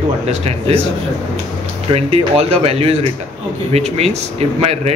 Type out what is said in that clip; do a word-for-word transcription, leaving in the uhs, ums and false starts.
To understand this, twenty, all the value is written, Okay. which means if my red.